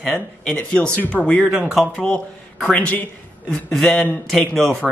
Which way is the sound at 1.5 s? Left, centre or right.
Centre.